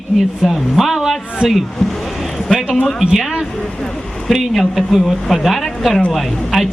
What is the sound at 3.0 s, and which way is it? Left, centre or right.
Speech, centre.